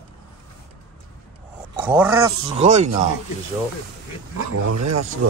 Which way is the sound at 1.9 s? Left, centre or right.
Centre.